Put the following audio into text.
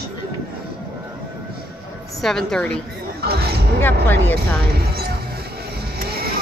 7:30. We got plenty of time.